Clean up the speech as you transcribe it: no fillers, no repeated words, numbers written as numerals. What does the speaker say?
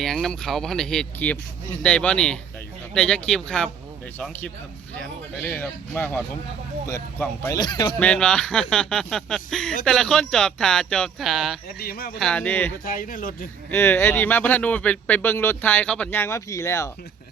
หยังนำเขาบ่ทันได้เฮ็ดคลิปได้บ่นี่ ได้อยู่ครับ ได้จักคลิปครับ ได้สองคลิปครับเรียนไปเลยครับ มาหอดผมเปิดกล้องไปเลย แม่นบ่ แต่ละคนจอบถ่าจอบถ่า แอดดีมาก หาดิ ไปถ่ายอยู่ในรถอยู่ เออไอ้ดีมาบ่ทันดูไปเบิ่งรถไทยเขาผัดย่างมาผีแล้ว